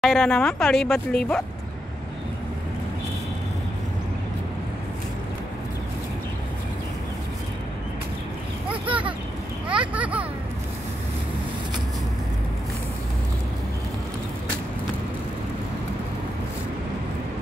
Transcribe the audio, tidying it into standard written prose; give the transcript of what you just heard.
Ira naman, palibot-libot.